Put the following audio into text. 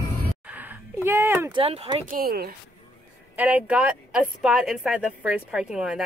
Yay, I'm done parking. And I got a spot inside the first parking lot.